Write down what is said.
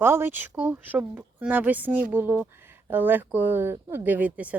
паличку, щоб навесні було легко, ну, дивитися.